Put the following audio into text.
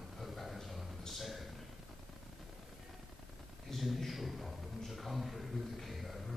Pope Alexander II. His initial problem was a conflict with the king over a